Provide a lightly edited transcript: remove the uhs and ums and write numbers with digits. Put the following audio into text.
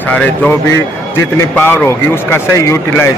सारे जो भी जितनी पावर होगी उसका सही यूटिलाइज।